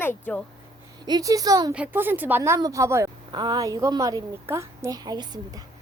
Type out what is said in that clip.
있죠. 일치성 100% 맞나 한번 봐봐요. 아, 이건 말입니까? 네, 알겠습니다.